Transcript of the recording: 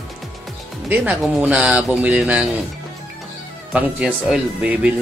Hindi na ako muna bumili ng pang change oil. Bibili.